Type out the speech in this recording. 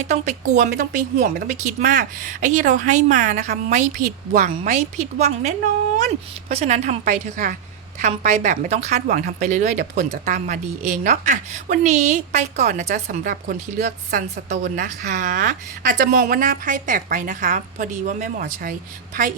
ต้องไปกลัวไม่ต้องไปห่วงไม่ต้องไปคิดมาก ไอ้ที่เราให้มานะคะ ไม่ผิดหวังไม่ผิดหวังแน่นอน เพราะฉะนั้นทำไปเถอะค่ะทำไปแบบไม่ต้องคาดหวังทำไปเรื่อยๆ เดี๋ยวผลจะตามมาดีเองเนาะอ่ะวันนี้ไปก่อนนะจ๊ะสำหรับคนที่เลือก Sunstone นะคะ อาจจะมองว่าหน้าไพ่แปลกไปนะคะ พอดีว่าแม่หมอใช้ไพ่